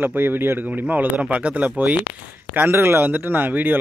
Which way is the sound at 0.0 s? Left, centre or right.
Right.